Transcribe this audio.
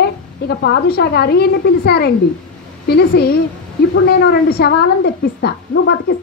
ఇక పాదుషా గారు ఈయన్ని పిలిచారండి. పిలిచి ఇప్పుడు నేను 2 శవాలను తెప్పిస్తా, నువ్వు బతికిస్తా.